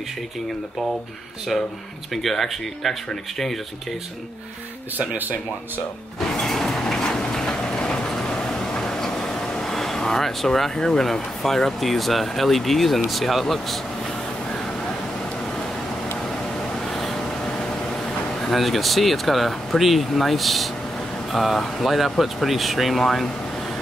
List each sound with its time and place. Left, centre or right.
1.5 s speech: centre
4.9 s speech: right
6.1 s vehicle: centre
16.8 s vehicle: centre
18.4 s speech: centre